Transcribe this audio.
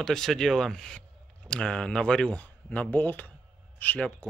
Это все дело наварю на болт шляпку.